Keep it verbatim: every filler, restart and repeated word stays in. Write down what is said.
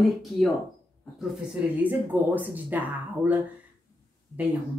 Olha aqui, ó. A professora Elisa gosta de dar aula bem arrumada.